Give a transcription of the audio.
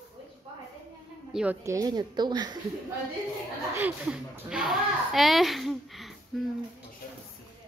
Yuam kev yog nyuam tub.